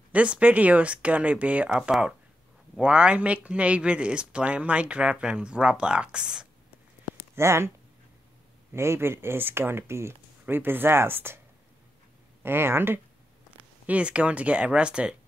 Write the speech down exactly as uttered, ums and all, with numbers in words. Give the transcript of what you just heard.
This video is gonna be about why McNavid is playing Minecraft and Roblox. Then, Navid is going to be repossessed. And he is going to get arrested.